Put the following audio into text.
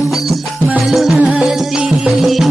Malu hati.